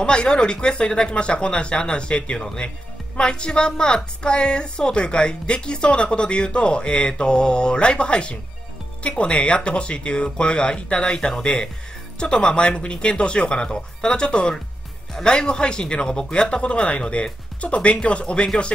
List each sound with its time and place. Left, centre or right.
0.0 s a woman's voice: left